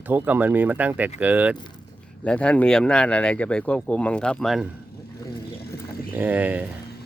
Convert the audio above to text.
ทุกข์ก็มันมีมาตั้งแต่เกิด และท่านมีอำนาจอะไรจะไปควบคุมบังคับมัน เออ